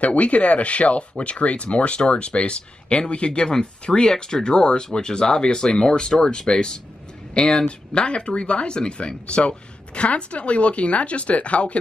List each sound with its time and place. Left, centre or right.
0.0 s speech: left